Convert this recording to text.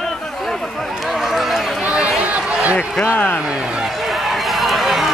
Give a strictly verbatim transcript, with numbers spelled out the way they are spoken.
Déjame.